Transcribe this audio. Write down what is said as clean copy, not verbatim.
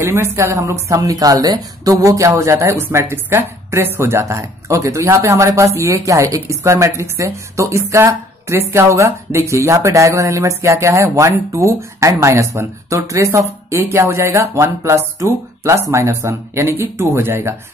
Elements का अगर हम लोग सम निकाल दे तो वो क्या हो जाता है, उस मैट्रिक्स का ट्रेस हो जाता है। ओके, तो यहाँ पे हमारे पास ये क्या है, एक स्क्वायर मैट्रिक्स है, तो इसका ट्रेस क्या होगा, देखिए यहाँ पे डायगोनल एलिमेंट्स क्या क्या है, 1 2 एंड -1। तो trace of ए क्या हो जाएगा, 1 + 2 + -1, यानी कि 2 हो जाएगा।